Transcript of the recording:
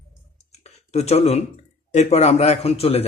তো চলুন এরপর আমরা এখন চলে।